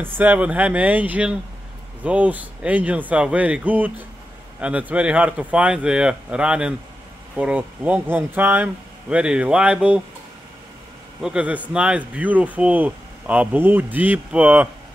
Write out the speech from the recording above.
7 Hemi engine. Those engines are very good and it's very hard to find. They are running for a long, long time, very reliable. Look at this nice, beautiful blue deep.